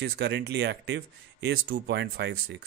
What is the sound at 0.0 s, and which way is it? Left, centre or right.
Speech, right.